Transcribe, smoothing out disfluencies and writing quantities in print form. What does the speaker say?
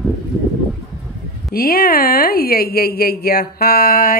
Ja, hi.